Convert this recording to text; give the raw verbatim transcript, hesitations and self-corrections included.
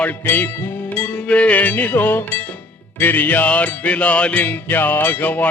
வாழ்க்கை கூறுவேனிதோ, பெரியார் பிலாலின் தியாக.